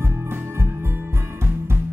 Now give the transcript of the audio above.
(no speech)